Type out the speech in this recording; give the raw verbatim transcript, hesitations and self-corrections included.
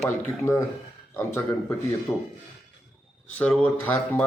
पालखीतनं आमचा गणपती येतो. सर्व थाटमाट.